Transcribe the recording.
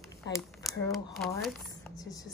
Like pearl hearts. It's just